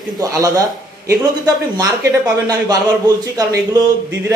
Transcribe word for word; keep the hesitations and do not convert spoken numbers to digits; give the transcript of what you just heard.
কিন্তু আলাদা। এগুলো কিন্তু আপনি মার্কেটে পাবেন না, আমি বারবার বলছি, কারণ এগুলো দিদিরা।